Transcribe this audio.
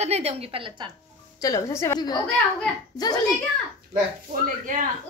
नहीं दूंगी पहले, चल। चलो सबसे हो गया, हो गया, जल्दी ले गया। ले। वो ले गया।